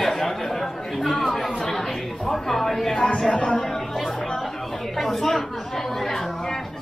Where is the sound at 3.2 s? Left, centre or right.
Left.